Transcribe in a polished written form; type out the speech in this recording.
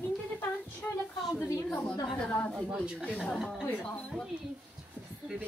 Minderi ben şöyle kaldırayım. Tamam, daha rahat edelim. Buyurun.